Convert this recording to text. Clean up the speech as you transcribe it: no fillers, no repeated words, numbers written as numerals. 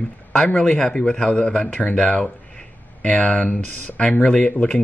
I'm really happy with how the event turned out, and I'm really looking